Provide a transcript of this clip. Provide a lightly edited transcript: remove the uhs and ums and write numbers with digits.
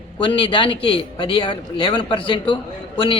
కొన్ని దానికి 11%, కొన్ని.